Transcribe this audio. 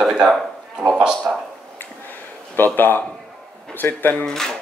Pitää tulla vastaan. Sitten.